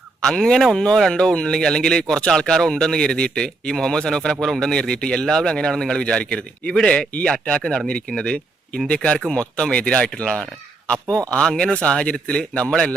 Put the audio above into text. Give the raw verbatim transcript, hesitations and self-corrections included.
അങ്ങനെ ഒന്നോ രണ്ടോ ഉണ്ടെങ്കിൽ, അല്ലെങ്കിൽ കുറച്ച് ആൾക്കാരോ ഉണ്ടെന്ന് കരുതിയിട്ട്, ഈ മുഹമ്മദ് സനൂഫിനെ പോലെ ഉണ്ടെന്ന് കരുതിയിട്ട് എല്ലാവരും അങ്ങനെയാണെന്ന് നിങ്ങൾ വിചാരിക്കരുത്. ഇവിടെ ഈ അറ്റാക്ക് നടന്നിരിക്കുന്നത് ഇന്ത്യക്കാർക്ക് മൊത്തം എതിരായിട്ടുള്ളതാണ്. അപ്പോൾ ആ അങ്ങനെ ഒരു സാഹചര്യത്തിൽ നമ്മളെല്ലാ.